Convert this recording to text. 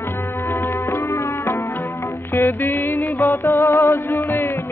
সেদিন বাতাস জুড়ে।